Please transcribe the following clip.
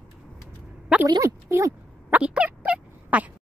Rocky, what are you doing? What are you doing? Rocky, come here, come here. Bye.